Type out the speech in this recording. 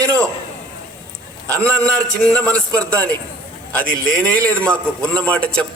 నేను అన్నారు చిన్న మనస్పర్ధ అని, అది లేనే లేదు మాకు. ఉన్న మాట చెప్తా.